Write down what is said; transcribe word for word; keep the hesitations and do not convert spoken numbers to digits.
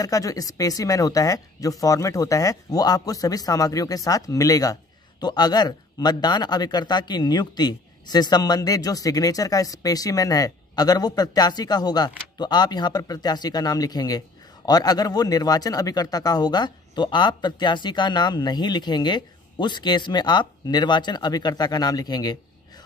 का जो स्पेसिमेन होता है, जो फॉर्मेट होता है, वो आपको सभी सामग्रियों के साथ मिलेगा। तो अगर मतदान अभिकर्ता की नियुक्ति से संबंधित जो सिग्नेचर का स्पेसिमेन है, अगर वो प्रत्याशी का होगा तो आप यहाँ पर प्रत्याशी का नाम लिखेंगे, और अगर वो निर्वाचन अभिकर्ता का होगा तो आप प्रत्याशी का नाम नहीं लिखेंगे, उस केस में आप निर्वाचन अभिकर्ता का नाम लिखेंगे।